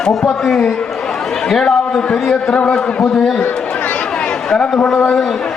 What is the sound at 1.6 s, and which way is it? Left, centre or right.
Speech, centre.